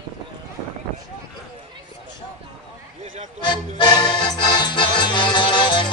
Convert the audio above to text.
(no speech)